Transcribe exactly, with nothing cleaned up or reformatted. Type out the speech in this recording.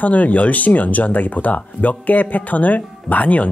패턴을 열심히 연주한다기보다 몇 개의 패턴을 많이 연주.